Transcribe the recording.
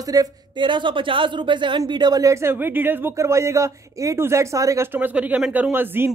सिर्फ 1350 रुपए से अनबीटेबल रेट्स हैं। With details book करवाइएगा। A to Z सारे कस्टमर्स को रिकमेंड करूंगा। जीन।